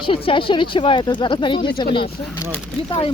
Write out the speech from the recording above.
Що відчуваєте зараз на рідній землі? Вітаємо.